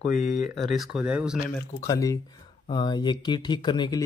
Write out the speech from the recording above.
कोई रिस्क हो जाए। उसने मेरे को खाली ये की ठीक करने के लिए।